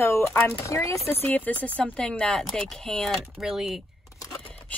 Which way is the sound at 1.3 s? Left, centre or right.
Left.